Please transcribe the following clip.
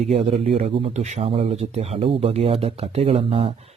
ಅದರಲ್ಲಿಯೂ ರಘು ಮತ್ತು ಶ್ಯಾಮಲರ ಜೊತೆ ಹಲವು ಬಗೆಯಾದ ಕತೆಗಳನ್ನು.